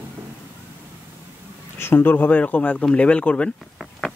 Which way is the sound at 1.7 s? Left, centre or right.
Left.